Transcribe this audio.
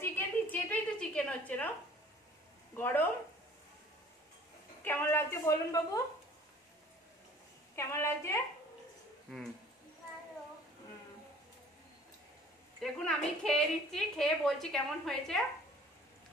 Chicken দিচ্ছি, এটাই তো চিকেন হচ্ছে না গরম। কেমন লাগছে বলুন বাবু, কেমন লাগছে? দেখুন আমি খেয়ে নিচ্ছি, খেয়ে বলছি কেমন হয়েছে।